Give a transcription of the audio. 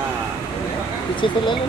पीछे से ले लो।